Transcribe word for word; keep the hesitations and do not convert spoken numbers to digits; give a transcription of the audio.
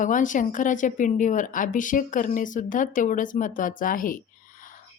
भगवान शंकराच्या पिंडीवर अभिषेक करणे सुद्धा तेवढंच महत्त्वाचं आहे.